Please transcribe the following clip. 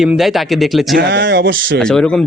ডিম দেয় তাকে দেখলে চিনা যায়। হ্যাঁ অবশ্যই। আচ্ছা, ওইরকম।